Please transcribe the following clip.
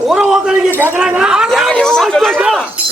ஊற ஓக்கலைங்க கேக்குறாங்களா?